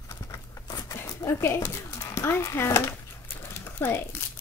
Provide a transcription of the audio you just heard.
Okay, I have clay.